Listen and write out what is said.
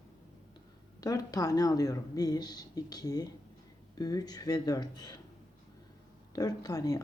4 tane alıyorum. 1, 2, 3 ve 4. 4 tane.